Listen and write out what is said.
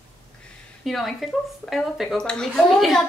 You don't like pickles? I love pickles. I'd be happy.